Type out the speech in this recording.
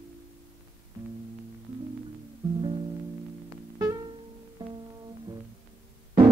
(no speech)